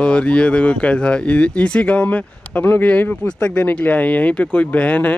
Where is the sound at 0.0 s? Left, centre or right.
Centre.